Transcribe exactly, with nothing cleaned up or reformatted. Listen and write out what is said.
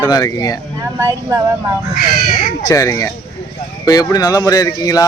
தான் இருக்கீங்க. நான் மருமவ மாமன். சரிங்க. இப்போ எப்படி நல்ல முறையாக இருக்கீங்களா?